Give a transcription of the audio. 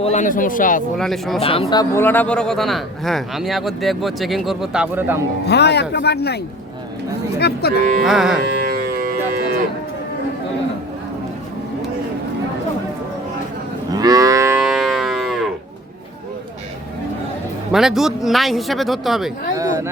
ওলানের সমস্যা আছে। ওলানের সমস্যা। দামটা বলাটা বড় কথা না। হ্যাঁ। আমি আগে দেখবো, চেকিং করবো, তারপরে দাম বলবো। হ্যাঁ, একটা বার নাই, এক কথা। হ্যাঁ হ্যাঁ। মানে দুধ নাই হিসেবে ধরতে হবে। হ্যাঁ।